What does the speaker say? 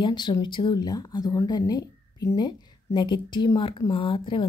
ശ്രമിച്ചതുമില്ല. അതുകൊണ്ട് തന്നെ പിന്നെ നെഗറ്റീവ് മാർക്ക് മാത്രമേ.